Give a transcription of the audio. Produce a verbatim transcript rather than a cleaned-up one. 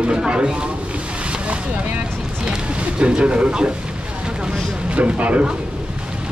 两百咧，真正的好食，两百咧。